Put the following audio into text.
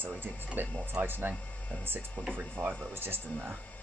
So it takes a bit more tightening than the 6.35 that was just in there.